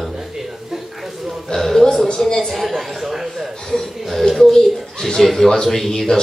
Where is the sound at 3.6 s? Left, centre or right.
Centre.